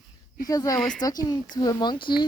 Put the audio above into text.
Because I was talking to a monkey.